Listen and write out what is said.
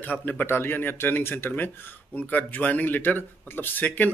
था अपने बटालियन या ट्रेनिंग सेंटर में, उनका ज्वाइनिंग लेटर मतलब 2